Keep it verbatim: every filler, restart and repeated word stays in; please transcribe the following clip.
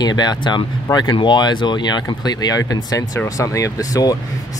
About um, broken wires or, you know, a completely open sensor or something of the sort.